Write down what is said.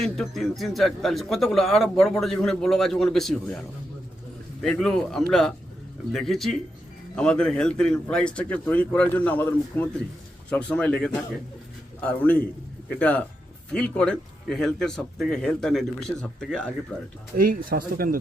Into 3 341 কতগুলো আরও বড় বড় যেখানে ব্লক আছে ওখানে বেশি হবে আরও। এগুলো আমরা দেখেছি। আমাদের হেলথের ইনফ্রাস্ট্রাকচার তৈরি করার জন্য আমাদের মুখ্যমন্ত্রী সবসময় লেগে থাকে, আর উনি এটা ফিল করেন যে হেলথের সবথেকে, health and education সবথেকে আগে প্রায়োরিটি। এই স্বাস্থ্যকেন্দ্র।